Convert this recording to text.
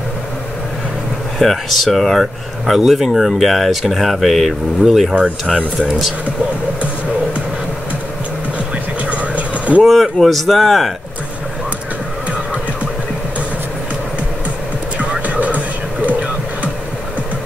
Yeah, so our living room guy is going to have a really hard time of things. What was that?